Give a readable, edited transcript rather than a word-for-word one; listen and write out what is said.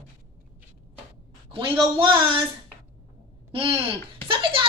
Queen of Wands. Some of you guys